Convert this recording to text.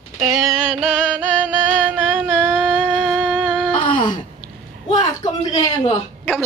啊！哇，咁靚喎！咁。